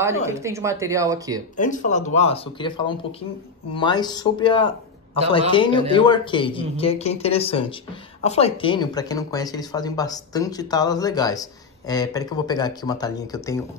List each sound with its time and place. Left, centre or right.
0.0 s speech: centre
1.6 s speech: left